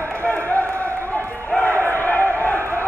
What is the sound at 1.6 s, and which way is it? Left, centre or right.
Crowd, left.